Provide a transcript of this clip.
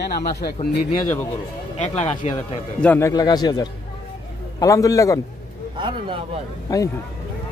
আমরা এখন নিয়ে যাবো গরু 1,80,000 টাকা। যান 1,80,000। আলহামদুলিল্লাহ কোন। আরে না ভাই। হ্যাঁ।